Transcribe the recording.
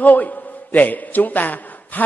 Hội để chúng ta.